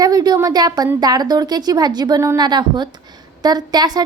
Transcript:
या व्हिडिओमध्ये आपण डाळ दोडक्याची भाजी बनवणार आहोत. तर त्यासाठी